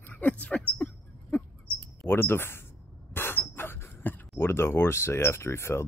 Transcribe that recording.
What did the horse say after he fell